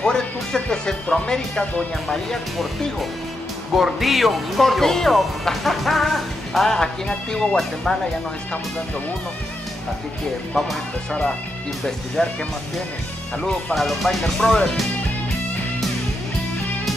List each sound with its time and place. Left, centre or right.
0.0 s speech: centre
10.5 s speech: centre
13.4 s speech: centre